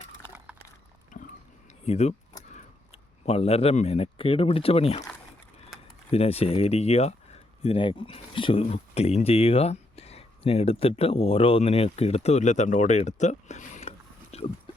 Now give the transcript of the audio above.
ഇത് വളരെ മെനക്കേട് പിടിച്ച പണിയാണ്. ഇതിനെ ശേഖരിക്കുക, ഇതിനെ ക്ലീൻ ചെയ്യുക, ഇതിനെ എടുത്തിട്ട് ഓരോന്നിനെയൊക്കെ എടുത്ത് ഒരു തണ്ടോടെ എടുത്ത്.